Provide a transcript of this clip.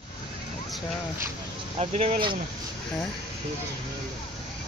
ଆচ্ছা। আর video গেল না। হ্যাঁ।